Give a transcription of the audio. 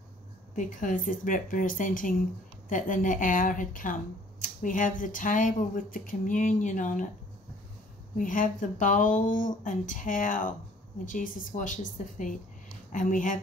because it's representing that the hour had come. We have the table with the communion on it. We have the bowl and towel where Jesus washes the feet. And we have